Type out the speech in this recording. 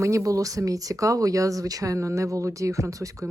Мені було самій цікаво, я, звичайно, не володію французькою.